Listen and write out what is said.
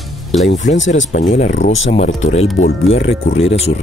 La influencer española Rosa Martorell volvió a recurrir a sus